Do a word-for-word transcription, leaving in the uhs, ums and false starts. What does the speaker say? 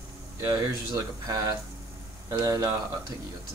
Yeah, here's just like a path, and then uh, I'll take you up to